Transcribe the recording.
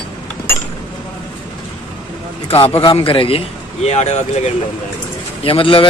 ये कहाँ पर काम करेगी? ये आड़े अगले गेट में। ये मतलब।